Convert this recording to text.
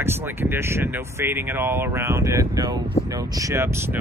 Excellent condition, no fading at all around it, no chips,